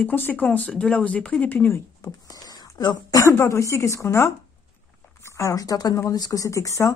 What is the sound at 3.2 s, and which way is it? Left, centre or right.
Speech, left.